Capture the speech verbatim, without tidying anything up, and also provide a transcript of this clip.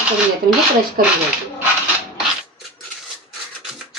करून घ्यायचं, म्हणजे क्रश करून घ्यायचे.